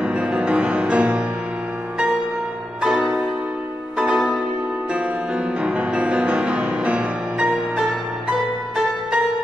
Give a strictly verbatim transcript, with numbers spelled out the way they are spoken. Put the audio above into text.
(no speech)